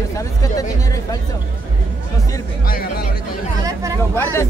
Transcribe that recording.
¿Sabes que este dinero es falso? No sirve. Lo guardas.